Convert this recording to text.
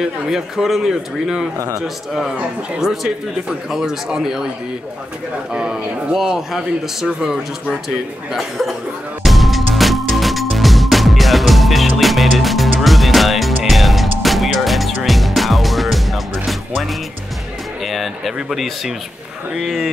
And we have code on the Arduino to just rotate through different colors on the LED while having the servo just rotate back and forth. We have officially made it through the night, and we are entering hour number 20, and everybody seems pretty